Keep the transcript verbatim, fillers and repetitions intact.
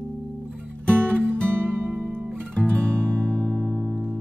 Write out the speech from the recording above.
(no speech)